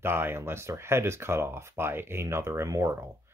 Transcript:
die unless their head is cut off by another immortal.